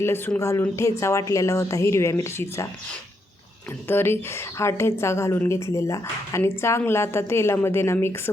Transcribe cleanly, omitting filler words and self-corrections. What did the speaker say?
लसूण घालून ठेचा वाटलेला होता हिरव्या मिरचीचा, तरी हा ठेचा घालून घेतलेला आणि चांगला आता तेलामध्ये ना मिक्स.